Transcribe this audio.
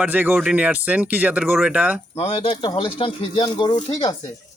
আর যে গরুটি নিয়ে আসছেন, কি জাতের গরু এটা? মামা, এটা একটা হলস্টাইন ফিজিয়ান গরু, ঠিক আছে।